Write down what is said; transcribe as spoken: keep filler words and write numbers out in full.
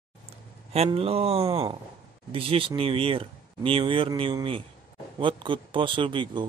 Hello! This is New Year. New Year, new me. What could possibly go